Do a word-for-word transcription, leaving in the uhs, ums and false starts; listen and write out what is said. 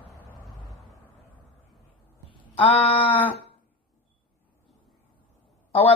Ah, àwa.